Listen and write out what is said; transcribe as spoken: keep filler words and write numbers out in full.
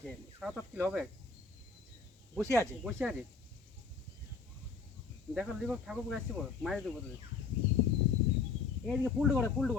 সাত আট কিলো হবে। বসে আছে। বসে আছে। দেখো লিখো, ঠাকুর আসছে, বলো মারি দেবো তোদের। এইদিকে ফুল করে ফুল।